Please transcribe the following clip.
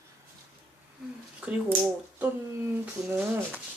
그리고 어떤 분은.